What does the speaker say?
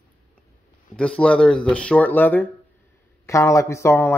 This leather is the short leather, kind of like we saw on